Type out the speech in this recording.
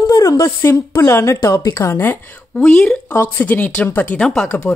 ரொம்ப ரொம்ப சிம்பிளான டாபிக்கான உயிர் ஆக்சிஜனேற்றம் பற்றி தான் பார்க்க போகிறோம்.